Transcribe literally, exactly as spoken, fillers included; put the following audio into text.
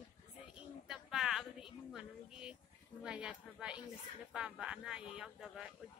ꯏꯪ ꯇꯞꯄ ꯑꯃꯗꯤ ꯏꯃꯨꯡ ꯃꯅꯨꯡꯒꯤ ꯅꯨꯡꯉꯥꯏ ꯌꯥꯏꯐꯕ, ꯏꯪꯅ ꯆꯤꯛꯅ ꯄꯥꯝꯕ, ꯑꯅꯥ ꯑꯌꯦꯛ ꯌꯥꯎꯗꯕ꯫